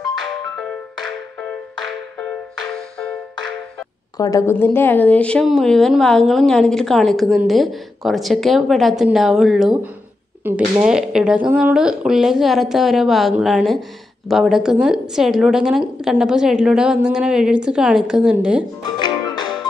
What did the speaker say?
കോട്ടക്കുന്നിന്റെ ഏകദേശം മുഴുവൻ ഭാഗങ്ങളും ഞാനിതിൽ കാണിക്കുന്നുണ്ട്. കുറച്ചൊക്കെ പെടാത്തുണ്ടാവുള്ളൂ. പിന്നെ ഇവിടെയൊക്കെ നമ്മൾ ഉള്ളിലേക്ക് കയറാത്ത ഓരോ ഭാഗങ്ങളാണ്. അപ്പോൾ അവിടെയൊക്കെ ഒന്ന് സൈഡിലൂടെ ഇങ്ങനെ കണ്ടപ്പോൾ സൈഡിലൂടെ വന്നിങ്ങനെ വീഡിയോ കാണിക്കുന്നുണ്ട്.